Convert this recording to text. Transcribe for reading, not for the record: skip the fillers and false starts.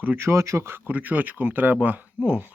Крючочок. Крючочком треба, ну,